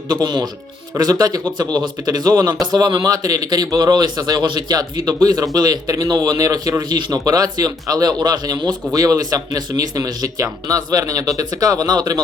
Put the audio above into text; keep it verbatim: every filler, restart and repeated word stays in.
Допоможуть. В результаті хлопця було госпіталізовано. За словами матері, лікарі боролися за його життя дві доби, зробили термінову нейрохірургічну операцію, але ураження мозку виявилися несумісними з життям. На звернення до Т Ц К вона отримала.